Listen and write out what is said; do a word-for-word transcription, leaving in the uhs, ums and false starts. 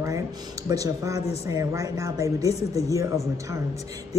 Right? But your father is saying right now, baby, this is the year of returns.